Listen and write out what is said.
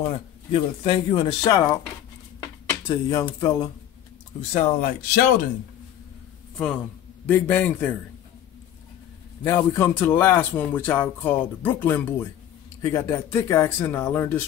Want to give a thank you and a shout out to the young fella who sounded like Sheldon from Big Bang Theory. Now we come to the last one, which I call the Brooklyn Boy. He got that thick accent. I learned this.